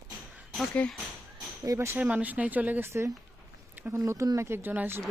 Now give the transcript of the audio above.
ওকে, এই বাসায় মানুষ নাই, চলে গেছে। এখন নতুন নাকি একজন আসবে।